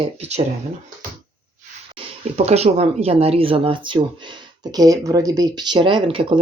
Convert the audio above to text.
Підчеревину. І покажу вам, я нарізала цю таке, вроді би, підчеревинки, коли.